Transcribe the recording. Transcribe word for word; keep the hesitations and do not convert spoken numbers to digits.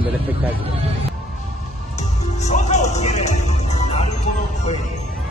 Del espectáculo.